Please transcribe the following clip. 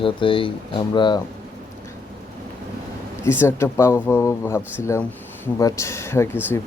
সাথেই আমরা কিছু একটা পাবো পাবো ভাবছিলাম, বাট কিছুই।